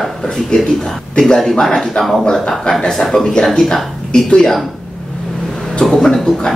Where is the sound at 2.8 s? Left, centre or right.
Centre.